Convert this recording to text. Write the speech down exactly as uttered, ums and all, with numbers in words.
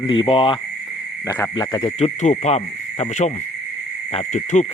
ดีบอ นะครับแล้วก็จะจุดธูปพร้อมท่านผู้ชม นะครับจุดธูป